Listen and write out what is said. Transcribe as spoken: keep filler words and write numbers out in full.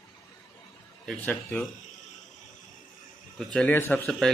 देख सकते हो। तो चलिए सबसे पहले।